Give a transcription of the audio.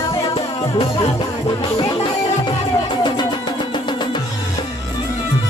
ભૂકા કાઢી નાખે.